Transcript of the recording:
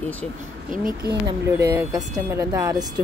இன்றைக்கி நம்மளுடைய கஸ்டமர் வந்து RS.